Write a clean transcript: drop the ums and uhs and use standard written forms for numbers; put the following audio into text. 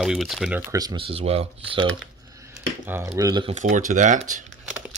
We would spend our Christmas as well. So really looking forward to that.